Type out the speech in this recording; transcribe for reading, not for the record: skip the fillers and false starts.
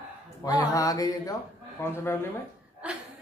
और यहाँ आ गई है क्या, कौन सा फैमिली में?